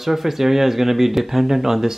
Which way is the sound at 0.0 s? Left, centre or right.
Centre.